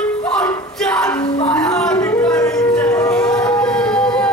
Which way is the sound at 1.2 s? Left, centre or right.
Centre.